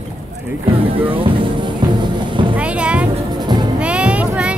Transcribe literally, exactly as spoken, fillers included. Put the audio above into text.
Hey, girly girl. Hi, Dad. May.